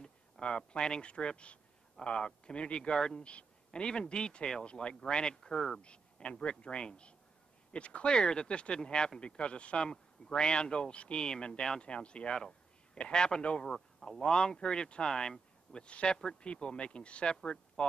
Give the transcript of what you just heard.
Planting strips, community gardens, and even details like granite curbs and brick drains. It's clear that this didn't happen because of some grand old scheme in downtown Seattle. It happened over a long period of time with separate people making separate